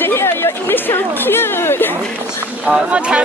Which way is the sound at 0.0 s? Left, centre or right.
Left.